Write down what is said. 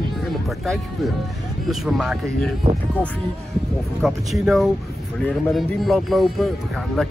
In de praktijk gebeurt. Dus we maken hier een kopje koffie of een cappuccino. We leren met een dienblad lopen. We gaan lekker.